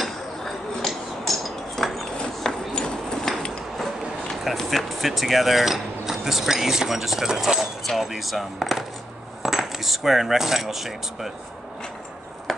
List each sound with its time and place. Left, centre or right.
0.0 s dishes: centre
2.1 s clip-clop: centre
2.7 s a sound: centre
4.5 s speech: centre